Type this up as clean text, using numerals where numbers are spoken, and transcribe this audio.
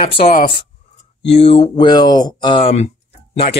Off, you will not get.